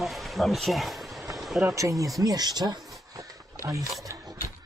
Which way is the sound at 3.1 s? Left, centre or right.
Right.